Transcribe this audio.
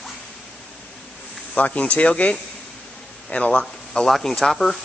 Locking tailgate and a locking topper.